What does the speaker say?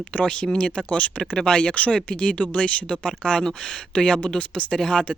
Трохи мені також прикриває. Якщо я підійду ближче до паркану, то я буду спостерігати.